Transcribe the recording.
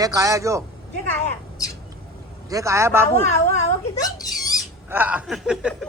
Jack આયા જો. જે આયા. જેક આયા બાબુ. આવો આવો આવો કીધું.